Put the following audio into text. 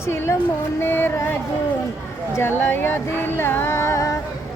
ছিল মনের আগুন জ্বালাইয়া দিলা।